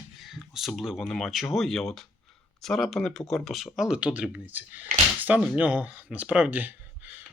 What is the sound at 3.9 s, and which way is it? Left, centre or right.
Speech, right.